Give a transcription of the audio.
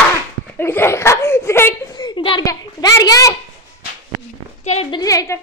देखो, देख, डर गए, डर गए। चल इधर जाइए।